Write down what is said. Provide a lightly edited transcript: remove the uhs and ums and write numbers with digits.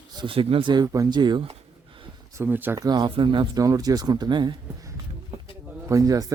So signals ఏవి పనిచేయవు. So మీరు చక్కగా offline maps download చేసుకుంటేనే పనిచేస్తాయి.